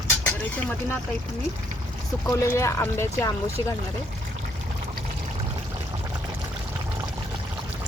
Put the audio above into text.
तर याच्यामध्ये ना आता इथे मी सुकवलेल्या आंब्याची आंबोशी घालणार आहे.